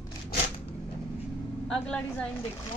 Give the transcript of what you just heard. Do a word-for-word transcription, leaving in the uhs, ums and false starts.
अगला डिजाइन देखो।